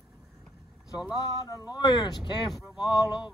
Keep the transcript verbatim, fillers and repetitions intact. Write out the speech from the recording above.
So a lot of lawyers came from all over.